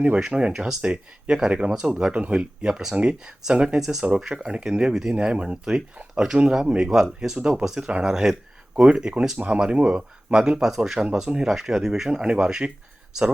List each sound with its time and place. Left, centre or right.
0.3 s speech: centre
3.8 s speech: centre